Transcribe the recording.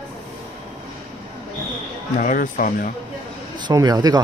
哪个是扫描？扫描这个。